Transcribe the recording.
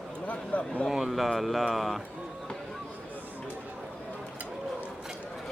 Oh là là.